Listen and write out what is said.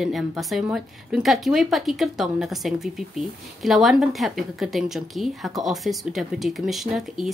M Basaiawmoit, ryngkat kiwei pat ki kyrtong na ka seng VPP, ki la wan ban thep ïa ka kyrteng jong ki ha ka office u Deputy Commissioner ka East.